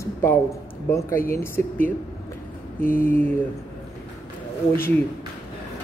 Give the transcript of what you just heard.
Municipal, banca INCP, e hoje.